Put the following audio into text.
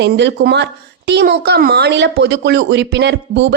செந்தில்குமார், திமுக மாநில பொதுக்குழு உறுப்பினர்.